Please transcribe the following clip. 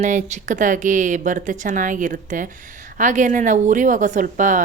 ಚಿಕ್ಕದಾಗಿ ಬರುತ್ತೆ, ಚೆನ್ನಾಗಿರುತ್ತೆ. ಹಾಗೆಯೇ ನಾವು ಹುರಿಯುವಾಗ ಸ್ವಲ್ಪ.